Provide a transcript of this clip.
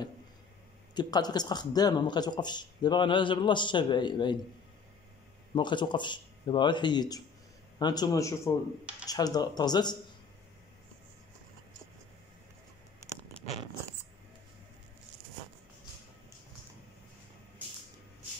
كتبقى خدامه ما كتوقفش. دابا أنا جاب الله شتا بعيني ما كتوقفش. دابا عاد حيدتو. ها أنتم شوفوا شحال طرزات.